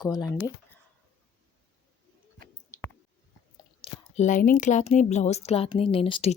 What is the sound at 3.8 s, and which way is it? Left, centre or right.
A woman's voice, left.